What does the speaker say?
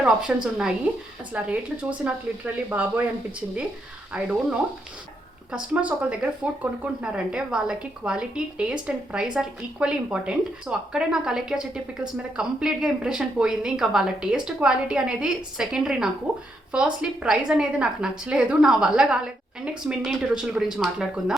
Options ఉన్నాయి. అసలు ఆ రేట్లు చూసి నాకు లిటరల్లీ బాబోయ్ అనిపించింది. I don't know, customers ఒకరి దగ్గర ఫుడ్ కొనుక్కుంటున్నారంటే వాళ్ళకి quality, taste and price are equally important. So అక్కడే నాకు అలేఖ్య చిట్టి పికిల్స్ మీద కంప్లీట్గా ఇంప్రెషన్ పోయింది. ఇంకా వాళ్ళ టేస్ట్, క్వాలిటీ అనేది సెకండరీ నాకు. ఫస్ట్లీ ప్రైస్ అనేది నాకు నచ్చలేదు, నా వల్ల కాలేదు. అండ్ నెక్స్ట్ మిన్నింటి రుచుల గురించి మాట్లాడుకుందాం.